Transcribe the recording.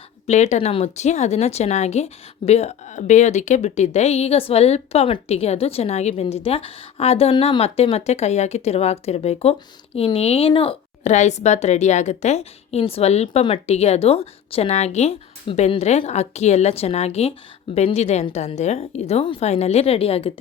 ಪ್ಲೇಟನ್ನು ಮುಚ್ಚಿ ಅದನ್ನು ಚೆನ್ನಾಗಿ ಬೇಯೋದಕ್ಕೆ ಬಿಟ್ಟಿದ್ದೆ. ಈಗ ಸ್ವಲ್ಪ ಮಟ್ಟಿಗೆ ಅದು ಚೆನ್ನಾಗಿ ಬೆಂದಿದೆ. ಅದನ್ನು ಮತ್ತೆ ಮತ್ತೆ ಕೈ ಹಾಕಿ ತಿರುವಾಕ್ತಿರಬೇಕು. ಇನ್ನೇನು ರೈಸ್ ಬಾತ್ ರೆಡಿ ಆಗುತ್ತೆ. ಇನ್ನು ಸ್ವಲ್ಪ ಮಟ್ಟಿಗೆ ಅದು ಚೆನ್ನಾಗಿ ಬೆಂದರೆ, ಅಕ್ಕಿ ಎಲ್ಲ ಚೆನ್ನಾಗಿ ಬೆಂದಿದೆ ಅಂತಂದರೆ ಇದು ಫೈನಲಿ ರೆಡಿ ಆಗುತ್ತೆ.